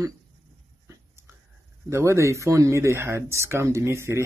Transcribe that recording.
The way they phoned me, they had scammed me.